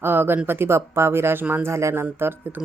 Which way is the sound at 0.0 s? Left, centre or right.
Right.